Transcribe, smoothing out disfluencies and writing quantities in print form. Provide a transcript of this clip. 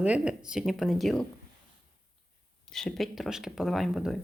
Сьогодні понеділок. Шипить трошки, поливаємо водою.